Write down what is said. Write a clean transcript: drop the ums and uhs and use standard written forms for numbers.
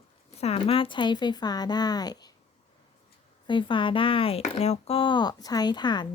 สามารถใช้ไฟฟ้าได้ แล้วก็ใช้ถ่าน